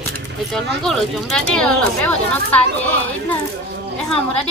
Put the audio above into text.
Để cho nó có lựa chọn ra đi là bé vào cho nó ta chứ ít nè. Bé không ra.